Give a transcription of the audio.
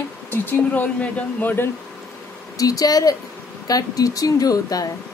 Teaching role model, teacher का teaching जो होता है।